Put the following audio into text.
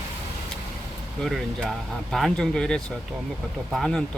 그거를 이제 한 반 정도 이래서 또 먹고 또 반은 또.